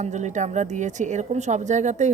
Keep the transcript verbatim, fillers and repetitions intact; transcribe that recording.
অঞ্জলিটা আমরা দিয়েছি। এরকম সব জায়গাতেই।